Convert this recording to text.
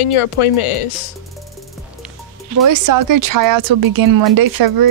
Your appointment is. Boys soccer tryouts will begin Monday, February.